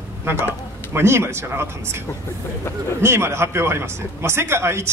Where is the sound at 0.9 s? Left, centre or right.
Right.